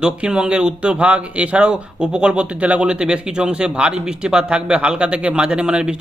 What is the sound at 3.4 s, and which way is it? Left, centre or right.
A man's voice, right.